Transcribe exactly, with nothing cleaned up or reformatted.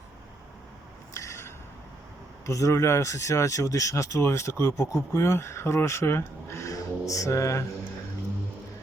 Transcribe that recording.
Поздравляю Асоціацію ведичних астрологів з такою покупкою хорошою. Це.